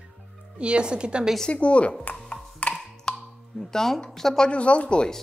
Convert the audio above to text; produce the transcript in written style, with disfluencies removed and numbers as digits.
E esse aqui também segura. Então, você pode usar os dois.